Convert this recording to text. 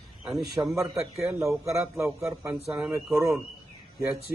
आणि 100% लवकरात लवकर पंचनामे करून याची.